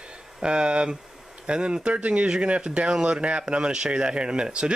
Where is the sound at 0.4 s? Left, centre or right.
Right.